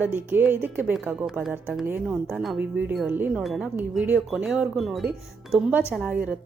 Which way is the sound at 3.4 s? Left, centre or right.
Centre.